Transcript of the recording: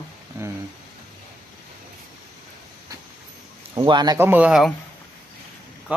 Ừ. Hôm qua nay có mưa không?